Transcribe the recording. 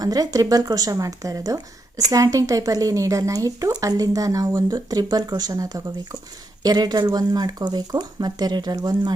ಅಂದರೆ triple crochet ಮಾಡ್ತಾ ಇರೋದು. ಸ್ಲ್ಯಾಂಟಿಂಗ್ ಟೈಪಲ್ಲಿ ನೀಡಲ್ನ ಇಟ್ಟು ಅಲ್ಲಿಂದ ನಾವು ಒಂದು ತ್ರಿಬಲ್ ಕ್ರೋಶನ ತಗೋಬೇಕು. ಎರಡರಲ್ಲಿ ಒಂದು ಮಾಡ್ಕೋಬೇಕು, ಮತ್ತೆರಡರಲ್ಲಿ ಒಂದು.